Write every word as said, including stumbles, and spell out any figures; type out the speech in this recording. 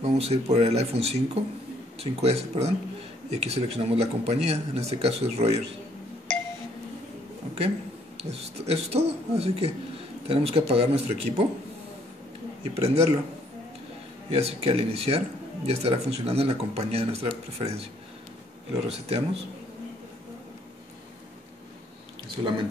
Vamos a ir por el iPhone cinco, cinco S, perdón, y aquí seleccionamos la compañía, en este caso es Rogers. Ok, eso es, eso es todo. Así que tenemos que apagar nuestro equipo y prenderlo. Y así que al iniciar ya estará funcionando en la compañía de nuestra preferencia. Lo reseteamos. Solamente.